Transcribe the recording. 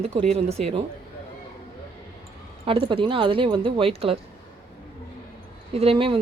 Courier வந்து சேரும். அடுத்து பார்த்திங்கன்னா அதிலே வந்து ஒயிட் கலர். இதுலேயுமே.